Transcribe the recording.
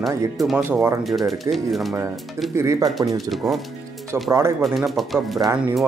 8 மாதம் வாரண்டியோடு இருக்குது. இது நம்ம திருப்பி ரீபேக் பண்ணி வச்சுருக்கோம். ஸோ ப்ராடக்ட் பார்த்திங்கன்னா பக்கா பிராண்ட் நியூவாக.